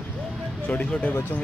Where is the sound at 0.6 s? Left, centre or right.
Left.